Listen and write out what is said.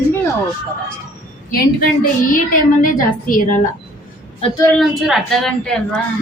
ಹೋಗ್ತಾರೆ ಅಷ್ಟೇ. 8 ಗಂಟೆ ಈ ಟೈಮಲ್ಲೇ ಜಾಸ್ತಿ ಇರಲ್ಲ. 10:30 ಒಂಚೂರು ಅರ್ಧ ಗಂಟೆ ಅಲ್ವಾ.